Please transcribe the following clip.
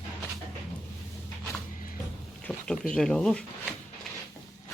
Çok da güzel olur.